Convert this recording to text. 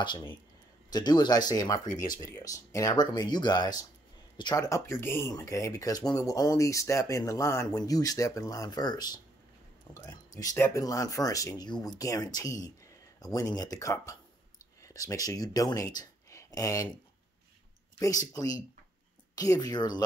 Watching me to do as I say in my previous videos. And I recommend you guys to try to up your game, okay? Because women will only step in the line when you step in line first. Okay? You step in line first and you will guarantee a winning at the cup. Just make sure you donate and basically give your love.